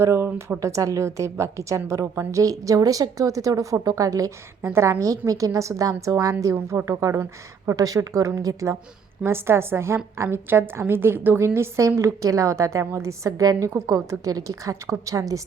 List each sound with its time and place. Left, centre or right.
0.0 s a woman's voice: right
4.6 s a woman's voice: right
9.2 s a woman's voice: right